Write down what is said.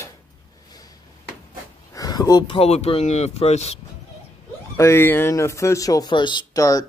We'll probably bring an official fresh start.